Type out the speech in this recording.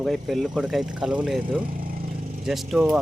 పెళ్ళి కొడుకు అయితే కలవలేదు. జస్ట్.